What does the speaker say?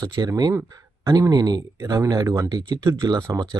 Chairman అనిమినేని Ravi Naidu వంటి చిత్తూరు జిల్లా సమాచార.